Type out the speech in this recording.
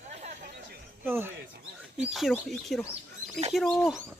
2km, 2km, 2km.